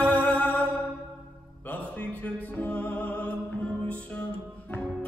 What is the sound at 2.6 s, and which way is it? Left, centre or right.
Music, left.